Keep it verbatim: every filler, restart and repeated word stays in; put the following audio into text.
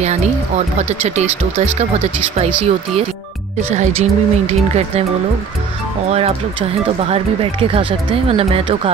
बिरयानी और बहुत अच्छा टेस्ट होता है इसका, बहुत अच्छी स्पाइसी होती है। जैसे हाइजीन भी मेंटेन करते हैं वो लोग। और आप लोग चाहें तो बाहर भी बैठ के खा सकते हैं, वरना मैं तो खा।